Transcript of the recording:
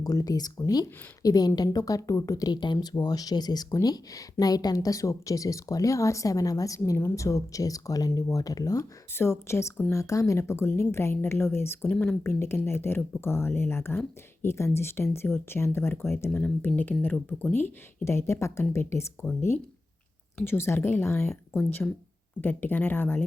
గుళ్ళు తీసుకుని ఇవి ఏంటంటే ఒక 2 to 3 times wash చేసేసుకుని నైట్ అంతా సోక్ చేసేసుకోవాలి. Are 7 hours minimum soak చేసుకోవాలండి వాటర్లో. సోక్ చేసుకున్నాక మినపగుళ్ళని గ్రైండర్లో వేసుకుని మనం పిండి కింద అయితే రుబ్బుకోవాలి. ఇలాగా ఈ కన్సిస్టెన్సీ వచ్చేంత వరకు అయితే మనం పిండి కింద రుబ్బుకుని ఇదైతే పక్కన పెట్టేసుకోండి. చూసారుగా, ఇలా కొంచెం గట్టిగానే రావాలి.